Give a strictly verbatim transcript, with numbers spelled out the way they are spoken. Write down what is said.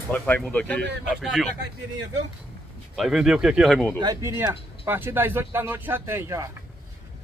Fala com o Raimundo aqui, rapidinho. Caipirinha, viu? Vai vender o que aqui, Raimundo? Caipirinha, a partir das oito da noite já tem, já.